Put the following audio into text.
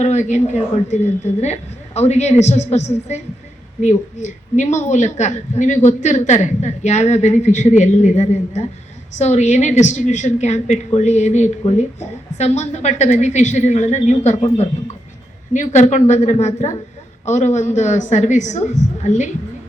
ಪರವಾಗಿ ಏನು ಕೇಳ್ಕೊಳ್ತೀನಿ ಅಂತಂದರೆ, ಅವರಿಗೆ ರಿಸೋರ್ಸ್ ಪರ್ಸನ್ಸೇ ನೀವು. ನಿಮ್ಮ ಮೂಲಕ ನಿಮಗೆ ಗೊತ್ತಿರ್ತಾರೆ ಯಾವ್ಯಾವ ಬೆನಿಫಿಷರಿ ಎಲ್ಲೆಲ್ಲಿದ್ದಾರೆ ಅಂತ. ಸೊ ಅವ್ರು ಏನೇ ಡಿಸ್ಟ್ರಿಬ್ಯೂಷನ್ ಕ್ಯಾಂಪ್ ಇಟ್ಕೊಳ್ಳಿ, ಏನೇ ಇಟ್ಕೊಳ್ಳಿ, ಸಂಬಂಧಪಟ್ಟ ಬೆನಿಫಿಷರಿಗಳನ್ನು ನೀವು ಕರ್ಕೊಂಡು ಬರಬೇಕು. ನೀವು ಕರ್ಕೊಂಡು ಬಂದರೆ ಮಾತ್ರ ಅವರ ಒಂದು ಸರ್ವಿಸು ಅಲ್ಲಿ.